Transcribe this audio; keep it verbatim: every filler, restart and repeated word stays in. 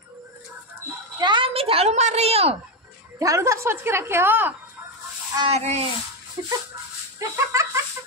क्या मैं झाड़ू मार रही हूँ? झाड़ूदार सोच के रखे हो? अरे।